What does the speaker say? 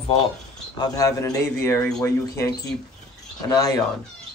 Fault of having an aviary where you can't keep an eye on.